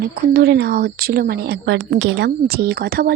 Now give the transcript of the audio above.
অনেকক্ষণ ধরে নেওয়া হচ্ছিলো, মানে একবার গেলাম যেয়ে কথা বলা।